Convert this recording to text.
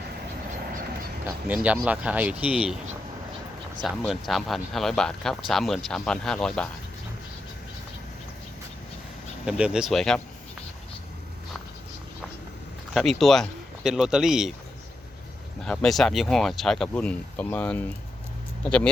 ครับเน้นย้ำราคาอยู่ที่ 33,500 บาทครับ 33,500 บาท เดิมๆสวยๆครับ ครับอีกตัวเป็นโรตารี่นะครับไม่ทราบยี่ห้อใช้กับรุ่นประมาณน่าจะเม